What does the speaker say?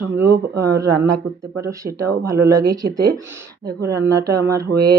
সঙ্গেও রান্না করতে পারো, সেটাও ভালো লাগে খেতে। দেখো রান্নাটা আমার হয়ে।